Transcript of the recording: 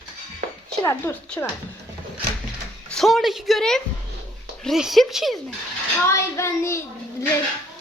Çınar dur Çınar. Sonraki görev resim çizme. Hayır, ben de.